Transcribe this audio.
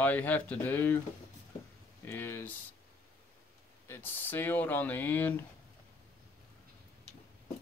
All you have to do is, it's sealed on the end.